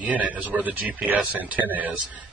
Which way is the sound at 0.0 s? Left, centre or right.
Right.